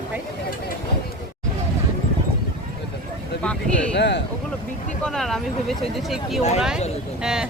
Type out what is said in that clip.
পাখি ওগুলো বিক্রি করার আমি ভেবেছি যে সে কি ওড়ায়। হ্যাঁ।